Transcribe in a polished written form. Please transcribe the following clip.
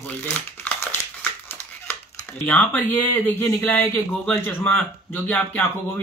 खोल के। यहाँ पर ये देखिए निकला है कि गूगल चश्मा, जो कि आपकी आंखों को भी।